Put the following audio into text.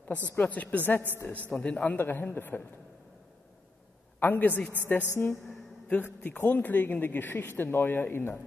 Dass es plötzlich besetzt ist und in andere Hände fällt. Angesichts dessen wird die grundlegende Geschichte neu erinnert.